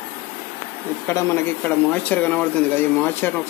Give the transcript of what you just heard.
ఇక్కడ మనకి ఇక్కడ మాయిశ్చర్ కనబడుతుంది కదా, ఈ మాయిశ్చర్.